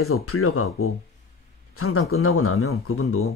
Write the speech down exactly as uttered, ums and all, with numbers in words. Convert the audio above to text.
계속 풀려가고 상담 끝나고 나면 그분도.